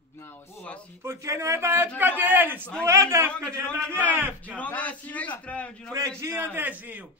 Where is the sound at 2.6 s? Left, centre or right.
Centre.